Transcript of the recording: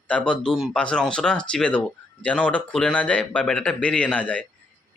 তারপর দু পাশের অংশটা চিপে দেবো, যেন ওটা খুলে না যায় বা ব্যাটারটা বেরিয়ে না যায়।